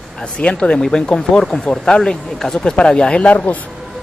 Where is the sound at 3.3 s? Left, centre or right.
Left.